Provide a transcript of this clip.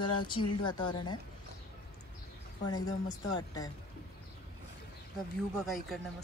जरा चिल्ड वातावरण आहे, पण एकदम मस्त वाटतंय. व्ह्यू बघा इकडनं.